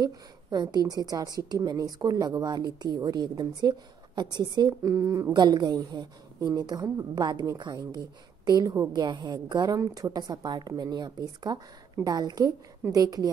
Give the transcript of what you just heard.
3 से 4 सीटी मैंने इसको लगवा ली थी और ये एकदम से अच्छे से गल गए हैं। इन्हें तो हम बाद में खाएंगे। तेल हो गया है गरम, छोटा सा पार्ट मैंने यहाँ पे इसका डाल के देख लिया।